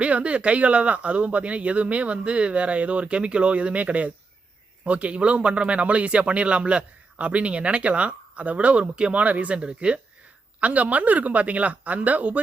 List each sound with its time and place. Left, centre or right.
0.0 s speech: right
10.6 s speech: right